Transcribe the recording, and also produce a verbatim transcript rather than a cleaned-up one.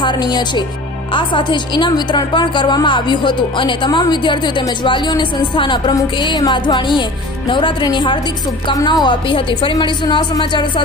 સરાહનીય છે. આ સાથે જ ઇનામ વિતરણ પણ કરવામાં આવ્યું હતું અને તમામ વિદ્યાર્થીઓ તેમજ વાલીઓને સંસ્થાના પ્રમુખ એ એ માધવાણીએ નવરાત્રીની હાર્દિક શુભકામનાઓ આપી હતી. ફરી મળીશું નવા સમાચારો સાથે.